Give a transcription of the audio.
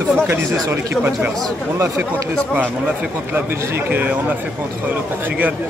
Focaliser sur l'équipe adverse. On l'a fait contre l'Espagne, on l'a fait contre la Belgique et on l'a fait contre le Portugal.